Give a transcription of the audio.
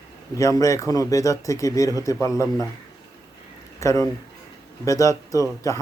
যে আমরা এখনও বেদাত থেকে বের হতে পারলাম না, কারণ বেদাত তো।